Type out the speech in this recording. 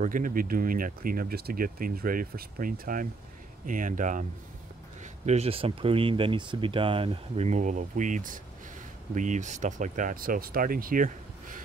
We're going to be doing a cleanup just to get things ready for springtime, and there's just some pruning that needs to be done, removal of weeds, leaves, stuff like that. So starting here,